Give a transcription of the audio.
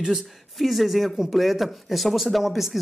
Fiz resenha completa, é só você dar uma pesquisada.